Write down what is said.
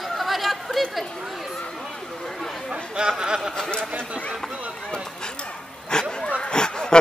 Говорят, прыгать вниз.